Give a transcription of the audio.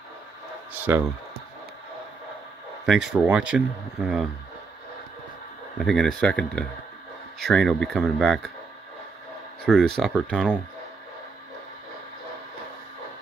So thanks for watching. I think in a second the train will be coming back through this upper tunnel.